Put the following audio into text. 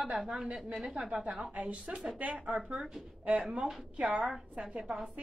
Avant de me mettre un pantalon. Hey, ça, c'était un peu mon coup de cœur. Ça me fait penser.